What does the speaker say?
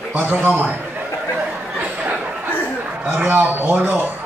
Patokamwan. Eri ahpw ohlo.